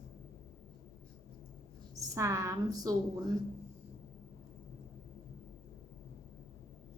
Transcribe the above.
30